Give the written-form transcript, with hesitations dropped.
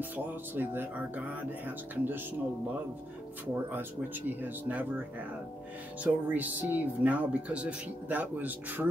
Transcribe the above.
Falsely that our God has conditional love for us, which he has never had. So receive now, because if that was true,